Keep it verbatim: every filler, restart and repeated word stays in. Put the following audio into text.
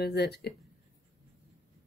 Is it?